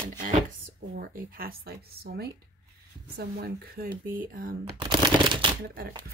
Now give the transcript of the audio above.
an ex or a past life soulmate. Someone could be kind of at a